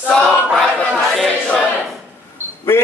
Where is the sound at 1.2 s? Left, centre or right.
Centre.